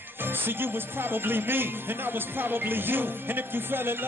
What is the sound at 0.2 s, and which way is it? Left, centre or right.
Speech, right.